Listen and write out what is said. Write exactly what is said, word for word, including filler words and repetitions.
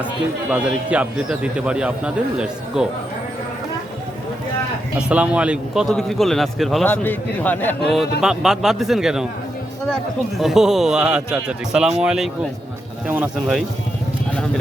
আজকে বাজারে কি আপডেটটা দিতে পারি আপনাদের। Let's go. আসসালামু আলাইকুম। কত বিক্রি করলেন আজকের? ভালো আছেন? ও তো বা- বাদ বাদ দিয়েছেন কেন? ও আচ্ছা আচ্ছা ঠিক। আসসালামু আলাইকুম, কেমন আছেন ভাই?